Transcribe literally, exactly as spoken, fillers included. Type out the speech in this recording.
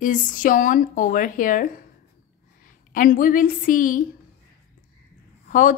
is shown over here, and we will see how.